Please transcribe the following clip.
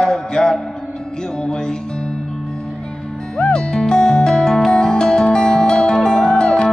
I've got to give away.